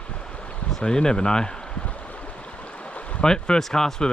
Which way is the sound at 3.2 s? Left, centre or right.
Centre.